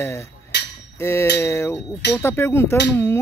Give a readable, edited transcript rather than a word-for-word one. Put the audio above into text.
O povo tá perguntando.